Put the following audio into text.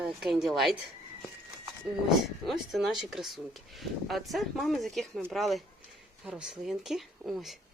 Candy Light. Ось це наші красунки. А це мами, з яких ми брали рослинки. Ось.